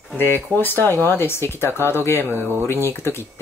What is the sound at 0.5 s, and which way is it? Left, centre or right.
Speech, left.